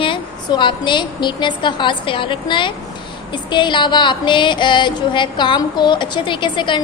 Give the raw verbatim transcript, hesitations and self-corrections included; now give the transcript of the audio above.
हैं। सो आपने नीटनेस का ख़ास ख्याल रखना है। इसके अलावा आपने जो है काम को अच्छे तरीके से करना।